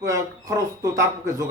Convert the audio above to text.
খরচ তো তার পক্ষে।